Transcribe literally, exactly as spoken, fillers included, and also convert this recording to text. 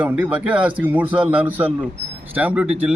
ఉండి ఒకే ఆస్తికి మూడు సార్లు, నాలుగు సార్లు స్టాంప్ డ్యూటీ చెల్లి.